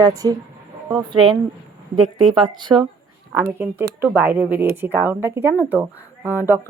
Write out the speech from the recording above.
আছি। ও ফ্রেন্ড, দেখতেই পাচ্ছ আমি কিন্তু একটু বাইরে বেরিয়েছি। কারণটা কি জানো তো? ডক্টর।